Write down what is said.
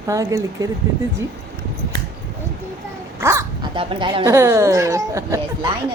पागल करते तुझी. आता आपण काय लावणार? Yes, liner.